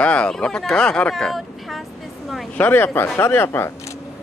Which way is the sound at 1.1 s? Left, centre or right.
Centre.